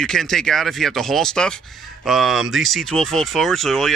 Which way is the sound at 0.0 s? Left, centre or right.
Centre.